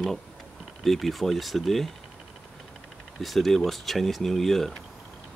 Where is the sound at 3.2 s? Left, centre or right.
Centre.